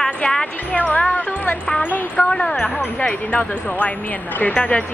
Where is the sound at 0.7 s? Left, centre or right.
Left.